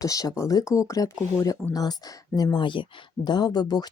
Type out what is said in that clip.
То ще великого крепкого горя у нас немає. Дав би Бог.